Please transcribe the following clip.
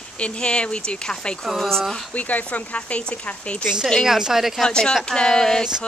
In here we do cafe crawls. We go from cafe to cafe drinking sitting outside a cafe for hours.